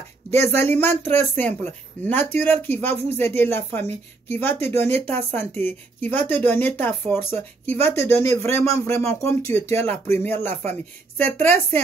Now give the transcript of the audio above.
Des aliments très simples, naturels qui va vous aider la famille, qui va te donner ta santé, qui va te donner ta force, qui va te donner vraiment, vraiment comme tu étais la première, la famille. C'est très simple.